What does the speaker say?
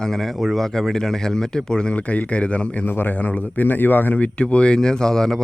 അങ്ങനെ ഒഴിവാക്കാൻ വേണ്ടിയിട്ടാണ് ഹെൽമെറ്റ് എപ്പോഴും നിങ്ങൾ കയ്യിൽ കരുതണം എന്ന് പറയാനുള്ളത്. പിന്നെ ഈ വാഹനം വിറ്റ് പോയി കഴിഞ്ഞാൽ സാധാരണ.